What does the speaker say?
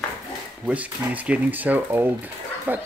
Whiskey is getting so old, but